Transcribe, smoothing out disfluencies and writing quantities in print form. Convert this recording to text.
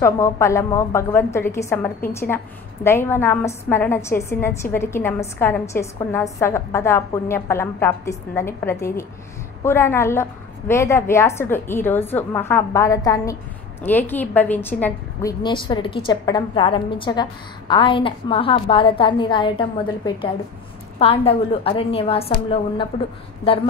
పుష్పమో ఫలమో భగవంతుడికి సమర్పించిన, దైవనామస్మరణ చేసిన, చివరికి నమస్కారం చేసుకున్న సర్వదా పుణ్య ఫలం ప్రాప్తిస్తుందని ప్రతీది. పురాణాల్లో వేద వ్యాసుడు ఈరోజు మహాభారతాన్ని ఏకీభవించిన విఘ్నేశ్వరుడికి చెప్పడం ప్రారంభించగా ఆయన మహాభారతాన్ని రాయటం మొదలుపెట్టాడు. పాండవులు అరణ్యవాసంలో ఉన్నప్పుడు ధర్మ.